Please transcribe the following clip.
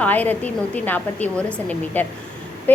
1141 centimetre.